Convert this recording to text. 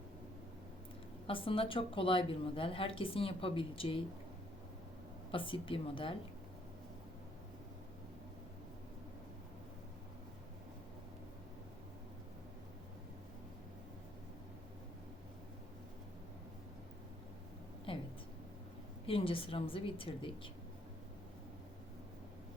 Aslında çok kolay bir model. Herkesin yapabileceği basit bir model. Evet. Birinci sıramızı bitirdik.